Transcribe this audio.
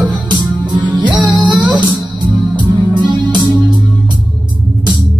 Yeah.